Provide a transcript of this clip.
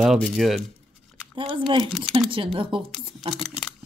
That'll be good. That was my intention the whole time.